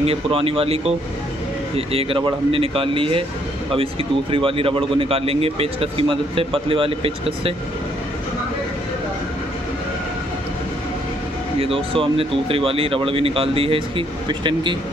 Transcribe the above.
पुरानी वाली को। ये एक रबड़ हमने निकाल ली है। अब इसकी दूसरी वाली रबड़ को निकाल लेंगे पेचकस की मदद से, पतले वाले पेचकस से। ये दोस्तों हमने दूसरी वाली रबड़ भी निकाल दी है इसकी पिस्टन की।